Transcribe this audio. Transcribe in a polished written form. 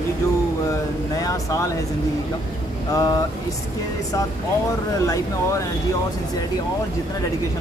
जो नया साल है ज़िंदगी का, इसके साथ और लाइफ में और एनर्जी और सिंसियरिटी और जितना डेडिकेशन।